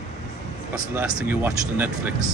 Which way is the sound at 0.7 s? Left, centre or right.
Centre.